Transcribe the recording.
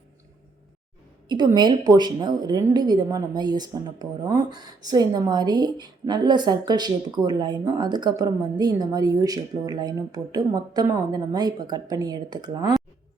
இப்போ மேல் போர்ஷனை ரெண்டு விதமாக நம்ம யூஸ் பண்ண போகிறோம். ஸோ இந்த மாதிரி நல்ல சர்க்கிள் ஷேப்புக்கு ஒரு லைனும், அதுக்கப்புறம் வந்து இந்த மாதிரி யூ ஷேப்பில் ஒரு லைனும் போட்டு மொத்தமாக வந்து நம்ம இப்போ கட் பண்ணி எடுத்துக்கலாம்.